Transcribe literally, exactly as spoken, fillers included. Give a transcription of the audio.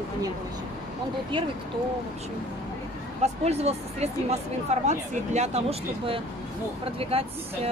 Не было. Он был первый, кто, в общем, воспользовался средствами массовой информации для того, чтобы продвигать.